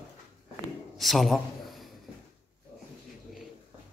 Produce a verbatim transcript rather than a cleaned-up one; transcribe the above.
صالة.